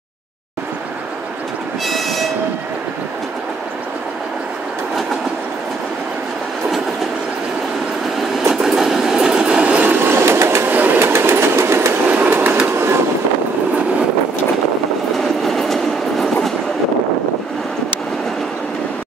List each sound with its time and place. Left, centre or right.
1.9 s train: centre
8.5 s train: centre
9.8 s train: right
10.7 s train: right
12.1 s train: right
15.1 s train: centre